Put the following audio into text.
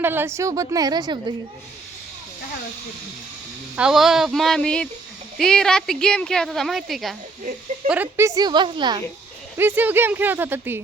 तोंडाला शोभत नाही र शब्द ही. अव मामी, ती रात्री गेम खेळत होता माहिती का? परत पीसीयू बसला, पीसीयू गेम खेळत होता ती.